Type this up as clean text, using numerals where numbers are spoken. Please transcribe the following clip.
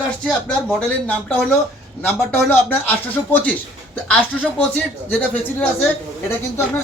আসছে আপনার মডেলের নামটা হলো, নাম্বারটা হলো আপনার 825। তো 825 যেটা ফেসিলিটি আছে, এটা কিন্তু আপনার।